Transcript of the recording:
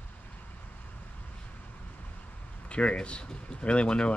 Curious. I really wonder what